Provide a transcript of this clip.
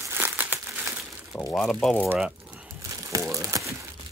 A lot of bubble wrap for.